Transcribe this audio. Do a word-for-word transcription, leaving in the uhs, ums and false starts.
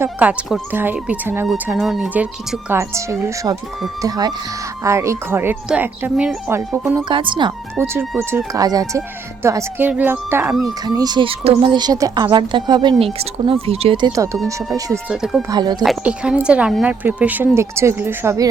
সব কাজ করতে হয়, বিছানা গুছানো, নিজের কিছু কাজ, সেগুলো সবই করতে হয়। আর এই ঘরের তো একটা মেয়ের অল্প কোনো কাজ না, প্রচুর প্রচুর কাজ আছে। তো আজকের ব্লগটা আমি এখানেই শেষ। তোমাদের সাথে আবার দেখা হবে নেক্সট কোনো ভিডিওতে। ততক্ষণ সবাই সুস্থ থেকো, ভালো থেকো। আর এখানে যে রান্নার প্রিপারেশন দেখছো, এগুলো সবই।